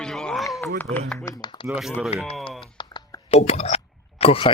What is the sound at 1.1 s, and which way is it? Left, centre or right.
Speech, left.